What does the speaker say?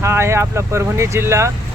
हा आहे आपला परभणी जिल्हा.